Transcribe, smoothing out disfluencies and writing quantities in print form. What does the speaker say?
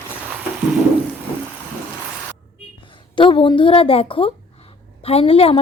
তো বন্ধুরা দেখো, ফাইনালি আমার।